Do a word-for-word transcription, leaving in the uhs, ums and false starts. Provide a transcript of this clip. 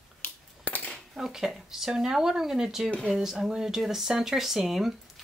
Okay, so now what I'm gonna do is I'm gonna do the center seam.